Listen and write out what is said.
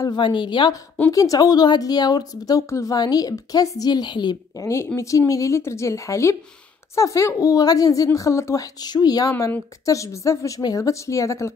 الفانيليا. ممكن تعوضوا هاد الياغورت بذوق ال vanille بكاس ديال الحليب، يعني 200 مليلتر ديال الحليب صافي. وغادي نزيد نخلط واحد شوية، ما نكثرش بزاف باش ما يهبطش ليا داك.